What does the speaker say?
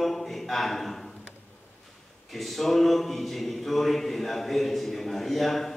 E Anna, che sono i genitori della Vergine Maria.